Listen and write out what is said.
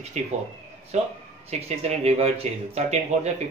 64. So 63 divide చేయదు. 13 4 జా.